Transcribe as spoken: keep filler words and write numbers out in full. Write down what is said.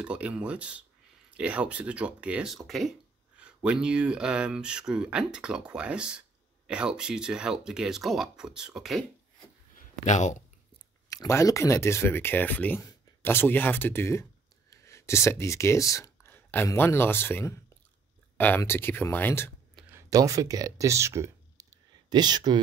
To go inwards, it helps you to drop gears, okay? When you um, screw anti-clockwise, it helps you to help the gears go upwards, okay? Now, by looking at this very carefully, that's what you have to do to set these gears. And one last thing um, to keep in mind, don't forget this screw. This screw.